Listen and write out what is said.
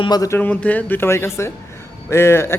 বাজেটের মধ্যে দুইটা বাইক আছে।